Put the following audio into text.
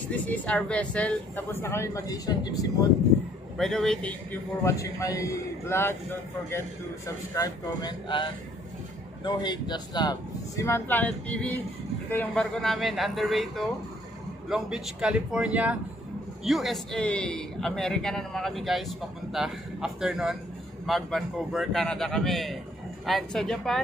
This is our vessel. Tapos na kami mag-Asian Gypsy Moth. By the way, thank you for watching my vlog. Don't forget to subscribe, comment, and no hate, just love. Seaman Planet TV. Ito yung barko namin, underway to Long Beach, California, USA. America na naman kami guys, papunta. After nun, mag Vancouver, Canada kami. At sa Japan,